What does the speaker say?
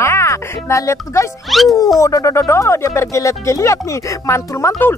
Nah, lihat tuh guys. Dia bergeliat-geliat nih, mantul-mantul.